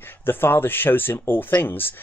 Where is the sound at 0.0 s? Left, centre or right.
Left.